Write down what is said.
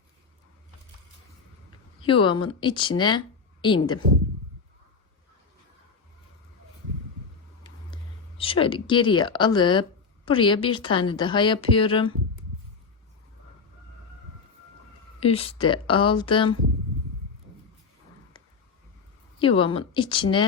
Yuvamın içine indim. Şöyle geriye alıp buraya bir tane daha yapıyorum. Üste aldım. Yuvamın içine.